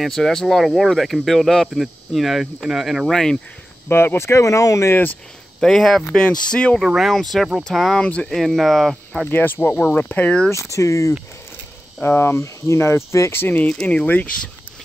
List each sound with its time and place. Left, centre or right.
0.0 s speech: centre
3.1 s speech: centre
3.9 s speech: left
5.6 s speech: centre
7.3 s speech: centre
8.0 s speech: left
8.3 s speech: centre
9.3 s speech: left
10.5 s speech: left
12.0 s speech: left
13.8 s speech: left